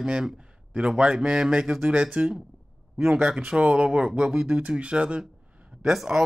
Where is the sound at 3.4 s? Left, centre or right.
Right.